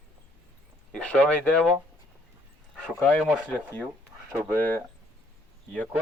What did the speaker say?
І що ми йдемо? Шукаємо шляхів, щоб якось.